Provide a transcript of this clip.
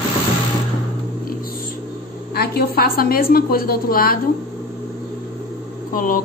Isso. Aqui eu faço a mesma coisa do outro lado. Coloco.